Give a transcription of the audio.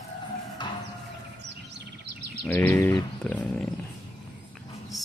Eita, menino.